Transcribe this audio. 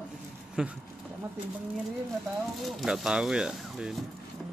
Sama tim pengirim nggak tahu. Nggak tahu ya. Ini.